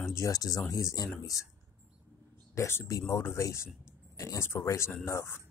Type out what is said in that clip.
Justice on his enemies. That should be motivation and inspiration enough.